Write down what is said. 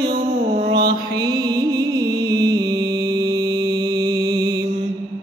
الرحيم.